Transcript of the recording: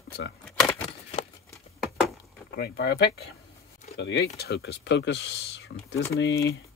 So, great biopic. 38, Hocus Pocus from Disney.